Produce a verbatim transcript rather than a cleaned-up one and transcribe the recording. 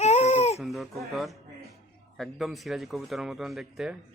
খুব সুন্দর কবুতর, একদম সিরাজি কবুতরের মতন দেখতে।